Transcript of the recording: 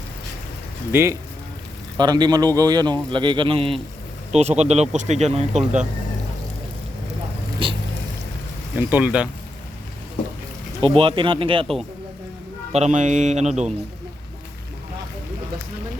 Hindi. Parang di malugaw yan, oh. Lagay ka ng tusok ka dalawang poste dyan, oh, yung tolda. Yung tolda. Bubuhatin natin kaya to. Para may ano doon. Bugas naman.